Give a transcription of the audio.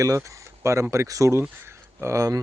केलं पारंपरिक सोडून.